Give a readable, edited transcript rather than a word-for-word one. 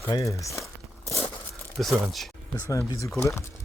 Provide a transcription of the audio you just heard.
Jest. Wysłałem ci. Wysłałem widzu.